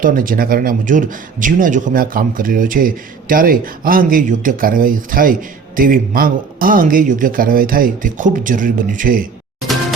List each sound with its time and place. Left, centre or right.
0.0 s speech: right